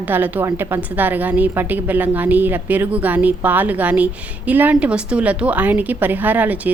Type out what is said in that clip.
పదార్థాలతో అంటే పంచదార కానీ, పటిక బెల్లం కానీ, ఇలా పెరుగు కానీ, పాలు కానీ ఇలాంటి వస్తువులతో ఆయనకి పరిహారాలు.